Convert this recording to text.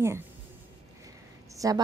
Nha. Sapa.